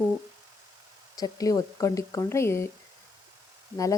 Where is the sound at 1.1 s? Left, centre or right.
Centre.